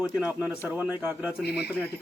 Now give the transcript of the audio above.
वतीनं आपणाला सर्वांना एक आग्रहाचं निमंत्रण या ठिकाणी.